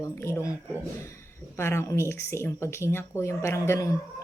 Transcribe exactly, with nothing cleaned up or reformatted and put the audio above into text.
Ang ilong ko. Parang umiiksi yung paghinga ko, yung parang ganun.